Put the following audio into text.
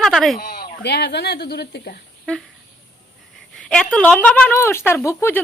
না তারে। দেখা যায় না এত দূরের থেকে। এত লম্বা মানুষ, তার বুক পর্যন্ত।